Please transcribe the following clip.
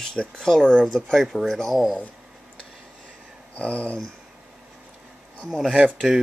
The color of the paper at all. I'm going to have to